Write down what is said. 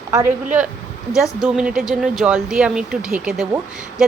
আর এগুলো জাস্ট 2 মিনিটের জন্য জল দিয়ে আমি একটু ঢেকে দেবো, যাতে।